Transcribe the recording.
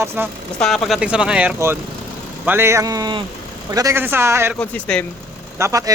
Paps, no? Basta pagdating sa mga aircon, bale ang pagdating kasi sa aircon system, dapat.